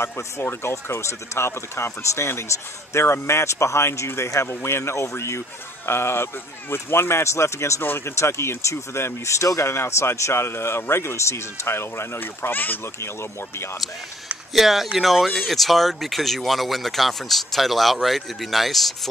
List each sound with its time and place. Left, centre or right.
0.0 s speech: left
5.9 s speech: left
12.2 s speech: left
13.0 s speech: left
14.5 s speech: centre